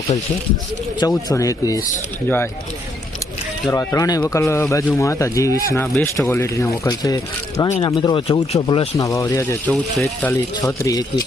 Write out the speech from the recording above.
વકલ છે 1421. જો આ મિત્રો, આ ત્રણેય વકલ બાજુમાં હતા. જી 20ના બેસ્ટ ક્વોલિટીના વકલ છે. ત્રણેયના મિત્રો 1400 પ્લસના ભાવ રહ્યા છે, 1441, 36, 21.